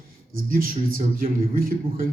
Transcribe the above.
Збільшується об'ємний вихід.